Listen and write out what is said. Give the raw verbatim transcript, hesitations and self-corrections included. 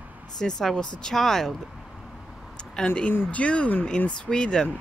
since I was a child. And in June in Sweden,